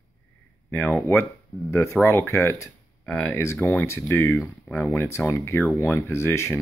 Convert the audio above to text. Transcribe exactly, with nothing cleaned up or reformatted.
Now what the throttle cut uh, is going to do uh, when it's on gear one position.